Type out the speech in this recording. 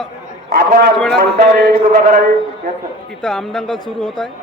आपण मंचावर येण्याची कृपा करावी. इथं आमदंगल सुरू होत आहे.